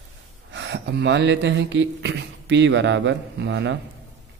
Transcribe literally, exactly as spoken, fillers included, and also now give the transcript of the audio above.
अब मान लेते हैं कि P बराबर माना।